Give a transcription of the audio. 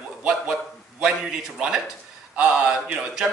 When you need to run it. You know, generally.